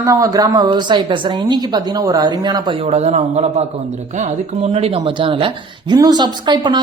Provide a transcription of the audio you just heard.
நான் உங்க கிராம விவசாயி பேசுறேன். இன்னைக்கு பார்த்தீங்கன்னா ஒரு அருமையான பதிவோட தான் நான் உங்களை பார்க்க வந்திருக்கேன். அதுக்கு முன்னாடி நம்ம சேனலை இன்னும் சப்ஸ்கிரைப் பண்ணாத